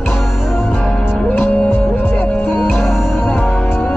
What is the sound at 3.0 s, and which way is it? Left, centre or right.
Music, left.